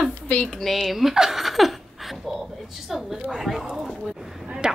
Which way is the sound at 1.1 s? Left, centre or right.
Centre.